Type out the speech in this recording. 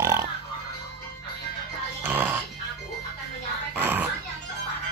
Kali ini aku akan menyampaikan pesan yang tepat.